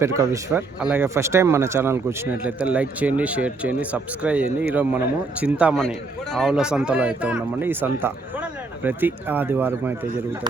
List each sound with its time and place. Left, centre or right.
0.0 s speech: centre